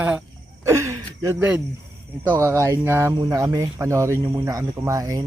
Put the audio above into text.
Yan, Ben. Ito, kakain nga muna kami. Panoorin nyo muna kami kumain.